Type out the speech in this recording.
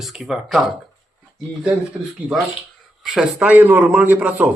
Wtryskiwacz. Tak. I ten wtryskiwacz przestaje normalnie pracować.